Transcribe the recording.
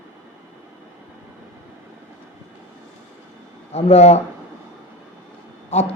আমরা।